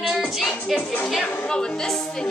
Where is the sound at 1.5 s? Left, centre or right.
Centre.